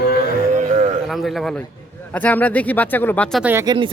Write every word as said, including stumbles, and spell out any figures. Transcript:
আলহামদুলিল্লাহ ভালোই। আচ্ছা, আমরা দেখি বাচ্চাগুলো। বাচ্চা তো একের নিচে।